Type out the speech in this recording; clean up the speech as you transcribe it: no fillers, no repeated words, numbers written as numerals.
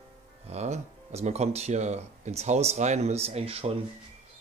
Ja, also man kommt hier ins Haus rein und man ist eigentlich schon